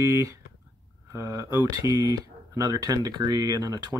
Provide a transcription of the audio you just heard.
OT, another 10 degree, and then a 20